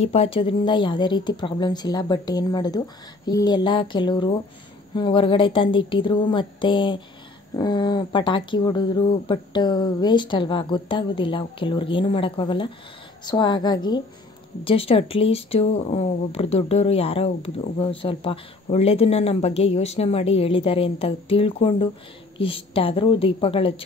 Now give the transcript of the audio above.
ದೀಪ ಹಚ್ಚೋದ್ರಿಂದ ಯಾವುದೇ ರೀತಿ ಪ್ರಾಬ್ಲಮ್ಸ್ ಇಲ್ಲ. ಬಟ್ ಏನು ಮಾಡೋದು, ಇಲ್ಲೆಲ್ಲ ಕೆಲವರು ಹೊರಗಡೆ ತಂದಿಟ್ಟಿದ್ರು ಮತ್ತು ಪಟಾಕಿ ಹೊಡೆದ್ರು, ಬಟ್ ವೇಸ್ಟ್ ಅಲ್ವಾ, ಗೊತ್ತಾಗೋದಿಲ್ಲ ಕೆಲವ್ರಿಗೆ, ಏನು ಮಾಡೋಕ್ಕಾಗಲ್ಲ. ಸೊ ಹಾಗಾಗಿ just at least ಒಬ್ಬರು ದೊಡ್ಡವರು ಯಾರೋ ಒಬ್ಬರು ಸ್ವಲ್ಪ ಒಳ್ಳೆಯದನ್ನು ನಮ್ಮ ಬಗ್ಗೆ ಯೋಚನೆ ಮಾಡಿ ಹೇಳಿದ್ದಾರೆ ಅಂತ ತಿಳ್ಕೊಂಡು ಇಷ್ಟಾದರೂ ದೀಪಗಳು.